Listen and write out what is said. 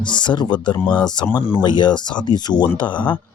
ಸರ್ವಧರ್ಮ ಸಮನ್ವಯ ಸಾಧಿಸುವಂಥ.